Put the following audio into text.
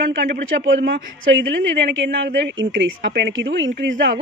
கண்டுபிடிச்சா போதுமா? ஸோ இதுலேருந்து இது எனக்கு என்ன ஆகுது? இன்க்ரீஸ். அப்போ எனக்கு இதுவும் இன்க்ரீஸ் தான் ஆகும்.